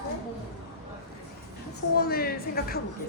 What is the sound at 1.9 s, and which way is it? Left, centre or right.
Speech, left.